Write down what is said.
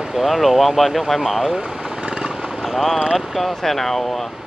Cửa lùa qua bên chứ không phải mở. Đó, ít có xe nào.